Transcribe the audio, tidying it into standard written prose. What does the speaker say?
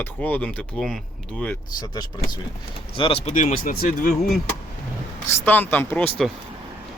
Холодом, теплом дує, все теж працює. Зараз подивимось на цей двигун. Стан там просто.